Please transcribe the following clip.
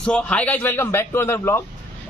So hi guys, welcome back to another vlog.